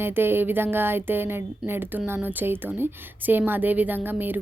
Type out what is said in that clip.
అయితే ఏ విధంగా అయితే నెడుతున్నానో చేయితోని సేమ్ అదే విధంగా మీరు.